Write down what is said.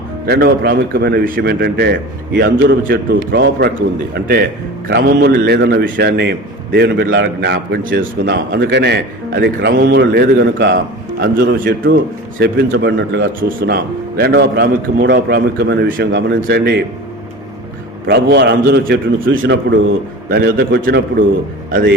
రెండవ ప్రాముఖ్యమైన విషయం ఏంటంటే ఈ అంజూరపు చెట్టు త్రోవ ప్రక్క ఉంది, అంటే క్రమములు లేదన్న విషయాన్ని దేవుని బిడ్డలారా జ్ఞాపకం చేసుకుందాం. అందుకనే అది క్రమములు లేదు కనుక అంజూరపు చెట్టు శపించబడినట్లుగా చూస్తున్నాం. మూడవ ప్రాముఖ్యమైన విషయం గమనించండి. ప్రభు వారు అంజూరపు చెట్టును చూసినప్పుడు, దాని యొద్దకు వచ్చినప్పుడు అది